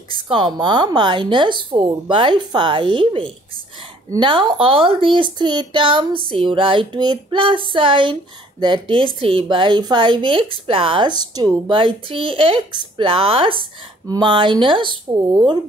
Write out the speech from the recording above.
Comma minus 4 by 5x. Now all these three terms you write with plus sign, that is 3 by 5x plus 2 by 3x plus minus 4.